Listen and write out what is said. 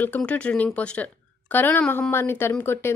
Welcome to trending poster. Corona మహమ్మారిని తరిమికొట్టే.